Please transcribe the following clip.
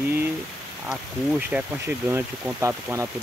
E a acústica é aconchegante, o contato com a natureza.